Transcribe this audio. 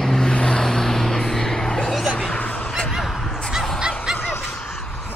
What does that mean?